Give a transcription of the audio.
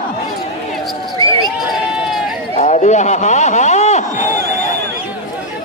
అది ఆహాహా.